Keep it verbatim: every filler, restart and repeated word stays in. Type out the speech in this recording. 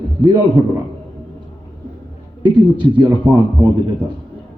বিরল ঘটনা। এটি হচ্ছে জিয়াউর রহমান, আমাদের নেতা।